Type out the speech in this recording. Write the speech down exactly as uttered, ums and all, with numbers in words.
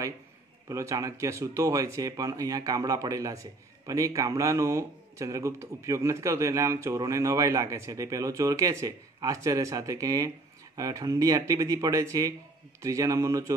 પેલો ચાણક્ય સૂતો હોય છે, પણ અહીંયા કામળા પડેલા છે, પણ એ કામળાનો ચંદ્રગુપ્ત ઉપયોગ નથી કરતો, એટલે આમ ચોરોને નવાઈ લાગે છે. એટલે પેલો ચોર કહે છે આશ્ચર્ય સાથે કે ઠંડી આટલી બધી પડે છે. ત્રીજા નંબરનો ચોર.